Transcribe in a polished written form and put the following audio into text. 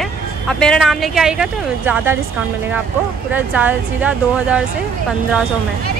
आप मेरा नाम लेके आइएगा तो ज़्यादा डिस्काउंट मिलेगा आपको, पूरा सीधा 2000 से 1500 में।